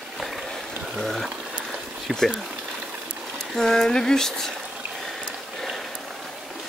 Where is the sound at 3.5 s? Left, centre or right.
Centre.